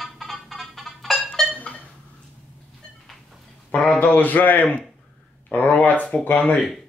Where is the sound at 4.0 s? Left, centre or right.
Left.